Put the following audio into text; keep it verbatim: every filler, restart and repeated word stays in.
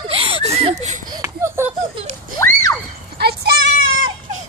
Attack!